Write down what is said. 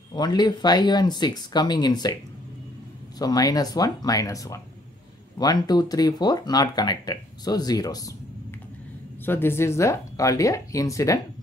Only 5 and 6 coming inside. So minus 1, minus 1. 1, 2, 3, 4 not connected. So zeros. So this is the called a incident.